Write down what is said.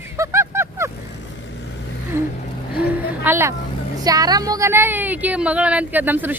ಅಲ್ಲ, ಶಾರಮ್ಮಗನ ಈಕಿ ಮಗಳನ್ನ ಅಂತ ನಮ್ಮ ಸೃಷ್ಟಿ.